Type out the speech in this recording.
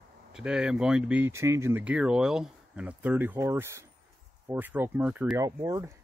Today I'm going to be changing the gear oil in a 30 horse 4-stroke Mercury outboard.